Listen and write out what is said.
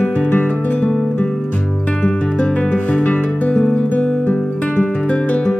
(no speech)